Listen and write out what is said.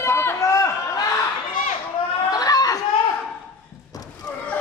さあ、止め。